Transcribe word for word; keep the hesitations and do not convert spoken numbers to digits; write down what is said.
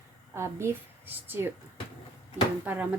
uh, beef stew. Yun, para.